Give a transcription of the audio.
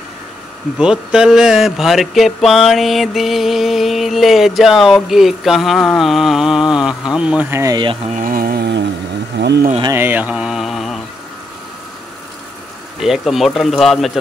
बोतल भर के पानी दी ले जाओगे कहाँ, हम हैं यहाँ, हम हैं यहाँ। एक तो मोटर साथ में।